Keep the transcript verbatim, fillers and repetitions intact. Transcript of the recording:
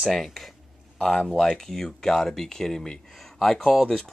Sank. I'm like, you gotta be kidding me. I call this